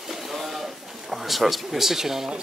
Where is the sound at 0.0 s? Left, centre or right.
Centre.